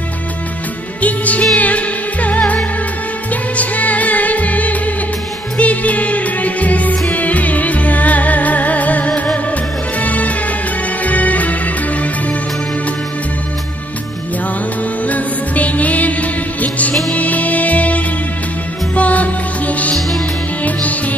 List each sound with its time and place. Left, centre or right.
1.0 s music: left
15.0 s music: left